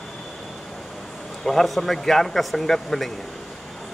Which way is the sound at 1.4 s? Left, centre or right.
Centre.